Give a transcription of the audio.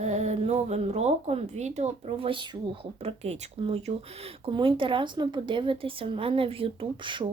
Новим роком відео про Васюху, про кицьку мою. Кому інтересно, подивитися в мене в YouTube Show.